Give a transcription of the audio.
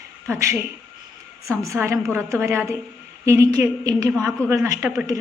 പക്ഷേ സംസാരം പുറത്തു വരാതെ എനിക്ക് എന്റെ വാക്കുകൾ നഷ്ടപ്പെട്ടിരുന്നു.